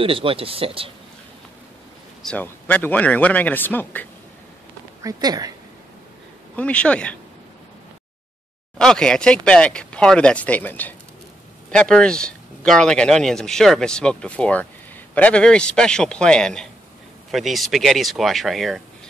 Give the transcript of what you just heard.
Is going to sit. So you might be wondering, what am I going to smoke? Right there. Let me show you. Okay, I take back part of that statement. Peppers, garlic, and onions, I'm sure have been smoked before, but I have a very special plan for these spaghetti squash right here.